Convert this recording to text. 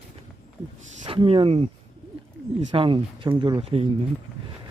3면 이상 정도로 되어 있는.